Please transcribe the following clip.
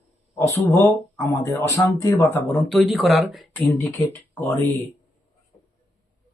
অশুভ, আমাদের অশান্তির বাতাবরণ তৈরি করার ইন্ডিকেট করে।